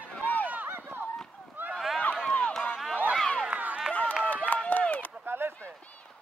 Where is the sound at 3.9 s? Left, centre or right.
Left.